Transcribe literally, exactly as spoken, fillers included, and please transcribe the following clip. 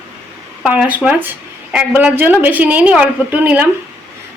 পাঙাশ মাছ একবেলার জন্য বেশি নিইনি, অল্প একটু নিলাম।